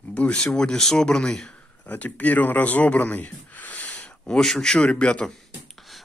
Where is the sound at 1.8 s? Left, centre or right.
Left.